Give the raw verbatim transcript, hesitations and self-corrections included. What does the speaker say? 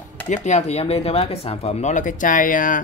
Tiếp theo thì em lên cho bác cái sản phẩm đó là cái chai.